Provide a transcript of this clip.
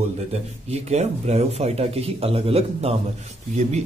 बोल देते हैं। ये क्या है, ब्रायोफाइटा के ही अलग अलग नाम है। तो ये भी